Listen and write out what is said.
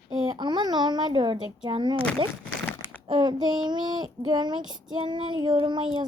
Ama normal ördek, canlı ördek. Ördeğimi görmek isteyenler yoruma.